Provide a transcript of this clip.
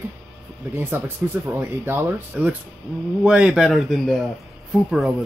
The GameStop exclusive for only $8. It looks way better than the Fooper over